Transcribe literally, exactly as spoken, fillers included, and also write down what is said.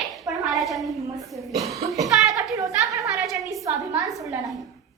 पण महाराजांनी हिंमत सोडली नाही. काळ कठीण होता, पण महाराजांनी स्वाभिमान सोडला नाही.